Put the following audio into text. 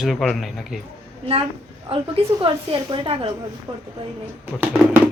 শুধু করেন নাই নাকি? না, অল্প কিছু করছি, এরপরে টাকার অভাবে করতে পারি নাই। করতে পারেন।